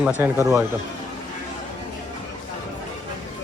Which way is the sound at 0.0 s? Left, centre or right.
Centre.